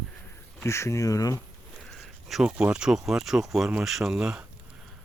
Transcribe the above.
Düşünüyorum. Çok var, çok var, çok var maşallah.